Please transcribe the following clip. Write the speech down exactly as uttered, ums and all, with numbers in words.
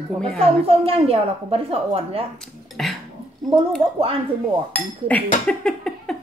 กูไม่อ่าน ส่งส่งอย่างเดียวหรอกกูบ่ได้สะอ่อนแล้ว บ่รู้ว่ากูอ่านสิบอกมันคืออยู่